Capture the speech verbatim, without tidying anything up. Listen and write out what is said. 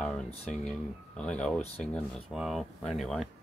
And singing. I think I was singing as well. Anyway.